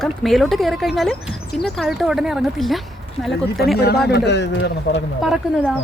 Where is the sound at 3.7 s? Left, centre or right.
Left.